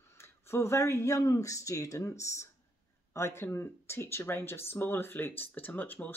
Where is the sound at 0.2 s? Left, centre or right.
Left.